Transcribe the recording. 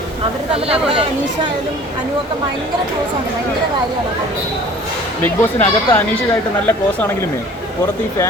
അവർ തമ്മിൽ അനീഷ ആയാലും അനുവൊക്കെ ഭയങ്കര ക്ലോസ് ആണ്, ഭയങ്കര കാര്യമാണ്. ബിഗ് ബോസിനകത്ത് അനീഷായിട്ട് നല്ല ക്ലോസ് ആണെങ്കിലുമേ പുറത്ത് ഈ ഫാൻ.